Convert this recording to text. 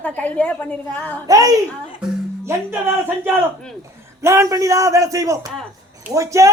கையிலே பண்ணிருங்க. ஏய், எந்த வேலை செஞ்சாலும் பிளான் பண்ணி தான் வேலை செய்வோம். ஓகே.